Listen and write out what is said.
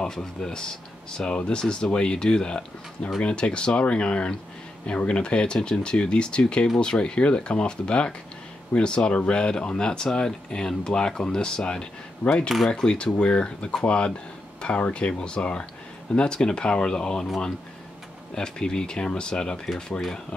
Off of this. So this is the way you do that. Now we're going to take a soldering iron and we're going to pay attention to these two cables right here that come off the back. We're going to solder red on that side and black on this side, right directly to where the quad power cables are. And that's going to power the all-in-one FPV camera setup here for you.